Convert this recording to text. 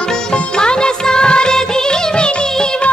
మనసార దీవి.